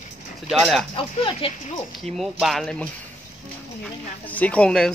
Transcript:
สุดยอดเลยอ่ะ เอาเสื้อเช็ดสิลูก ขี้มูกบานเลยมึง พรุ่งนี้เล่นน้ำกัน ซี่โครงแดง